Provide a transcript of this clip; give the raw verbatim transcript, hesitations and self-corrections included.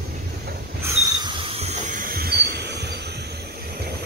(no speech)